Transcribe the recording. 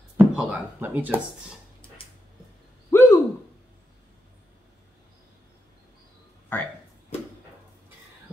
Hold on, let me just, woo! All right.